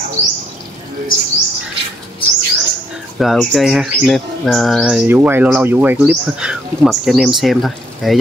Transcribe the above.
Rồi ok ha anh em, Vũ quay lâu lâu Vũ quay clip hút mật cho anh em xem thôi. Để.